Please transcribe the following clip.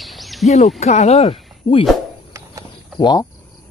Yellow color. Wih. Wow.